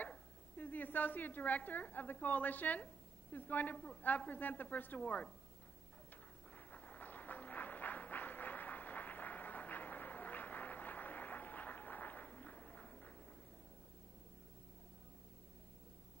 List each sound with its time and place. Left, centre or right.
0.6 s a woman's voice: left
3.7 s a woman's voice: left
4.3 s speech: left
6.5 s a sound: left